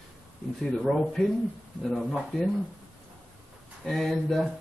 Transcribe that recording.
You can see the roll pin that I've knocked in, and